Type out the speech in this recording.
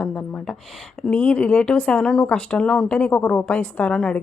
అందనమాట. నీ రిలేటివ్స్ ఏమైనా నువ్వు కష్టంలో ఉంటే నీకు ఒక రూపాయి ఇస్తారని అడిగింది.